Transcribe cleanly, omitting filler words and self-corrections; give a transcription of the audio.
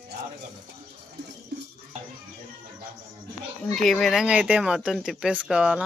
ఇంక ఈ విధంగా అయితే మొత్తం తిప్పేసుకోవాలి.